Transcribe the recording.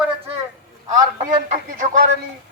করেছে আর বিএনপি কিছু করেনি।